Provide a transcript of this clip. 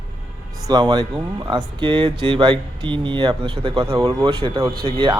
আসসালামু আলাইকুম। আজকে যে বাইকটি নিয়ে আপনাদের সাথে কথা বলবো সেটা হচ্ছে গিয়ে।